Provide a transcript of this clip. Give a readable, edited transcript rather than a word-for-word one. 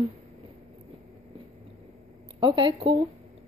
Okay, cool.